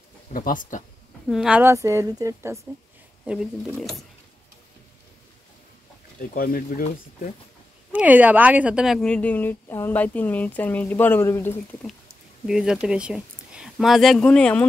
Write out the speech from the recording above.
এটা পাঁচটা। আরও আছে, এর ভিতরে একটা আছে, এর ভিতরে দুটো আছে। এই কয় মিনিট ভিডিও হচ্ছে? এই আগে ছাড়তাম 1 মিনিট 2 মিনিট, এখন by 3 minute 4 minute বড় বড় ভিডিও ছাড়তে ভিউ যত বেশি হয়। মাঝে এক গুণে এমন।